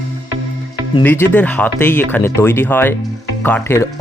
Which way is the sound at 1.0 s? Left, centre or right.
Centre.